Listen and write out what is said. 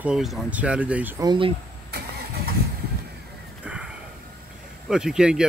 Closed on Saturdays only. But if you can't get